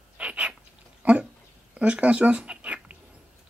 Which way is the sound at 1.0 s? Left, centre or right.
Right.